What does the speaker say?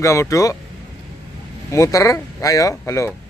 Nggak muduk. Muter, ayo, halo.